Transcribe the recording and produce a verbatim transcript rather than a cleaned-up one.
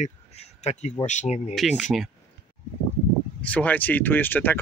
Takich właśnie miejsc. Pięknie. Słuchajcie, i tu jeszcze tak.